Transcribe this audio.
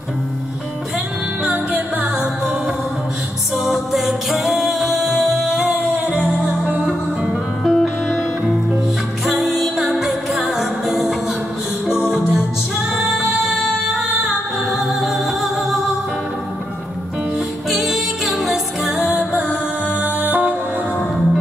Phen mange, mamo, so te kerel, kaj man te kamel oda čhavo. Igen les kamav.